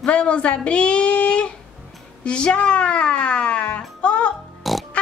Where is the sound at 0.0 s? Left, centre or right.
Left.